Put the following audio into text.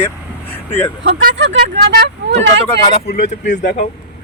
ঠিক আছে। থোকা থোকা গাঁদা ফুল আছে। থোকা থোকা গাঁদা ফুল রয়েছে, প্লিজ দেখাও।